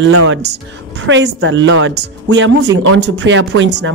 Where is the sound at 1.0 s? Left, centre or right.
Right.